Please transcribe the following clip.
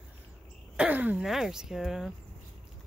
Now you're scared, huh?